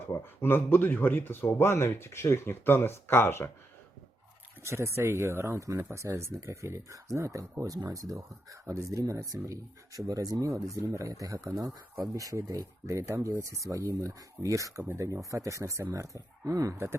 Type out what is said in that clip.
У нас будуть горіти слова, навіть якщо їх ніхто не скаже. Через цей раунд мене пасає з некрофілії. Знаєте, у когось мають здохли, а Дездрімера це мрії. Щоб ви розуміли, Дездрімера є ТГ канал «Кладбище ідей», де він там ділиться своїми віршиками, де в нього фетиш на все мертве. Та ти.